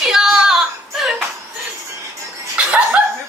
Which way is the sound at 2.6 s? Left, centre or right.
Centre.